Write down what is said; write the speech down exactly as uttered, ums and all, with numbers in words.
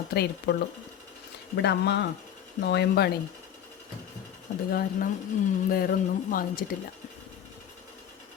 മാത്രമേ ഇരിപ്പുള്ളൂ. ഇവിടെ അമ്മ നോയമ്പാണേ, അത് കാരണം വേറൊന്നും വാങ്ങിച്ചിട്ടില്ല.